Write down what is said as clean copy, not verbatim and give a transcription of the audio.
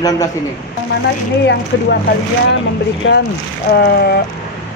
Ini. Yang mana ini yang kedua kalinya memberikan.